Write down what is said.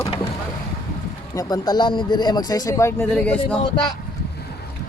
Nya pantalan ni diri ay Magsaysay Park ni diri guys no.